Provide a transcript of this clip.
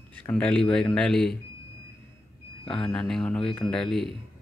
Kendeli wae, kendeli. Kahanane ngono kuwi kendeli.